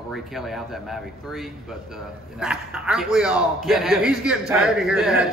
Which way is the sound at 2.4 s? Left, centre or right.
Centre.